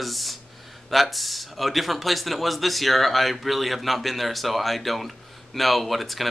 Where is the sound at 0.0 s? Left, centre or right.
Centre.